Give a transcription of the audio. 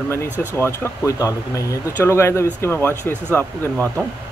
Germany से इस watch का कोई ताल्लुक नहीं है। तो चलो गाइस, अब इसके मैं वॉच फेसेस आपको गिनवाता हूँ।